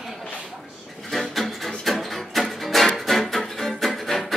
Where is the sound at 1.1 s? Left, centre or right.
Centre.